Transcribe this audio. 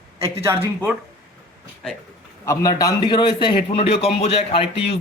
একটি charging port. আপনার ডান দিকে রয়েছে headphone audio combo Jack, আরেকটি।